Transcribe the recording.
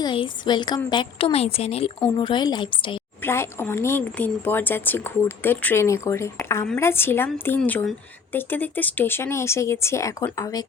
Guys, welcome back to my channel Anuroy lifestyle. প্রায় অনেক দিন পর যাচ্ছি ঘুরতে ট্রেনে করে। আমরা ছিলাম তিনজন। দেখতে দেখতে স্টেশনে এসে গেছি। এখন অপেক্ষা।